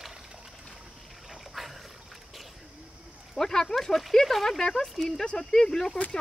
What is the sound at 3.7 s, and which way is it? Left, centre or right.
Speech, centre.